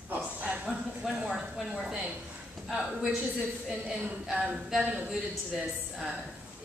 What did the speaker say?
Add one more thing, which is if, and Bevan alluded to this.